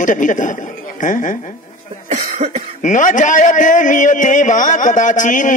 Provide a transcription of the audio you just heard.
বিদ্যা। হ্যাঁ, ন জায়তে মিয়তে বা কদাচিন।